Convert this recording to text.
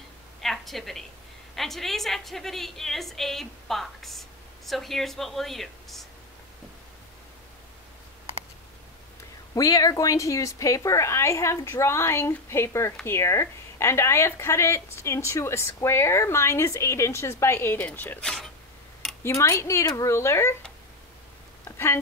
Activity. And today's activity is a box. So here's what we'll use. We are going to use paper. I have drawing paper here, and I have cut it into a square. Mine is 8 inches by 8 inches. You might need a ruler, a pencil.